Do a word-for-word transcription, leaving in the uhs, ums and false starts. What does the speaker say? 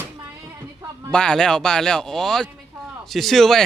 ไหมอันนี้ชอบไหม บ้าแล้วบ้าแล้วอ๋อ ไม่ชอบ สิซื้อไว้